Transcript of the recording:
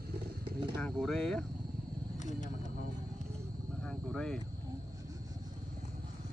នេះហាងកូរ៉េ ញ៉ាំក្រហម ហាងកូរ៉េ។